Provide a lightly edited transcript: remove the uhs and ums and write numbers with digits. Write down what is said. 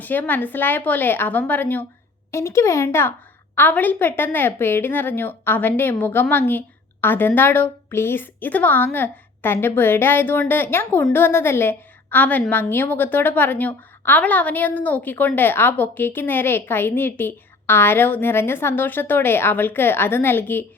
സംശയം മനസ്സിലായ പോലെ അവൻ പറഞ്ഞു, എനിക്ക് വേണ്ട. അവളിൽ പെട്ടെന്ന് പേടി നിറഞ്ഞു. അവന്റെ മുഖം മങ്ങി. അതെന്താടോ, പ്ലീസ് ഇത് വാങ്ങ്. തന്റെ ബർത്ത്ഡേ ആയതുകൊണ്ട് ഞാൻ കൊണ്ടുവന്നതല്ലേ. അവൻ മങ്ങിയ മുഖത്തോടെ പറഞ്ഞു. അവൾ അവനെ ഒന്ന് നോക്കിക്കൊണ്ട് ആ ബൊക്കേക്ക് നേരെ കൈനീട്ടി. ആരവ് നിറഞ്ഞ സന്തോഷത്തോടെ അവൾക്ക് അത് നൽകി.